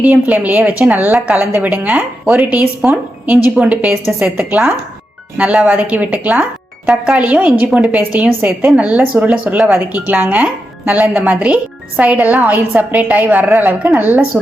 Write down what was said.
Medium ஃப்ளேம்லேயே வச்சு நல்லா கலந்து விடுங்க. 1 டீஸ்பூன் இஞ்சி பூண்டு பேஸ்ட்டு சேர்த்துக்கலாம். நல்லா வதக்கி விட்டுக்கலாம். தக்காளியும் இஞ்சி பூண்டு பேஸ்ட்டையும் சேர்த்து நல்லா சுருள சுருள வதக்கிக்கலாங்க. நல்லா இந்த மாதிரி சைடெல்லாம் ஆயில் செப்பரேட் ஆகி வர்ற அளவுக்கு நல்லா.